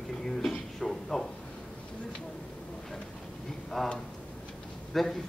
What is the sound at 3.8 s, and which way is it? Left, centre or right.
Speech, centre.